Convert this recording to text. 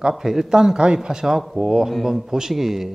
카페 일단 가입하셔갖고 네. 한번 보시기.